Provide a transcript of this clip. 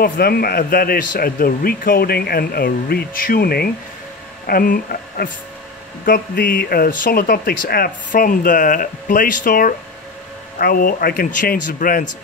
Of them, that is the recoding and retuning. I've got the SolidOptics app from the Play Store. I can change the brand